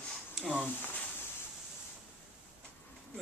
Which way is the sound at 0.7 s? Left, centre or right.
Left.